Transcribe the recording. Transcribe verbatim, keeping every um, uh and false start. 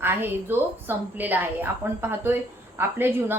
आहे जो संपलेला आहे. आपण पाहतोय आपल्या जीवना.